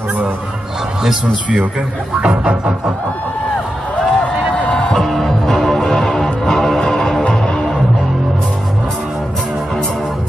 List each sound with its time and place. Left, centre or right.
2.1 s music: right
3.9 s a sound: left
5.0 s music: centre